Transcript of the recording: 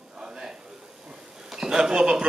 Zdaj pol pa.